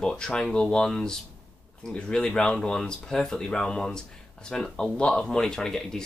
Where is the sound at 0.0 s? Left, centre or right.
Centre.